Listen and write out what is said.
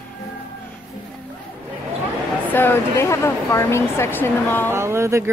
So do they have a farming section in the mall? Follow the